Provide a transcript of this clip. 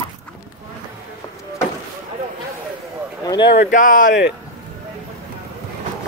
We never got it.